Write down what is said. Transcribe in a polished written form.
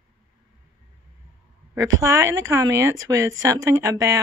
Reply in the comments with something about